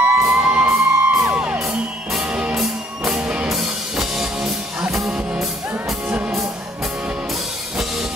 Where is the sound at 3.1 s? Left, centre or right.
Right.